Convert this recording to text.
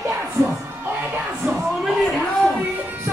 Dance. Oh, dance. Oh,